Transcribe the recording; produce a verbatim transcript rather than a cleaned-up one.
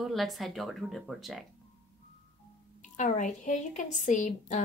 Let's head over to the project. Alright, here you can see uh,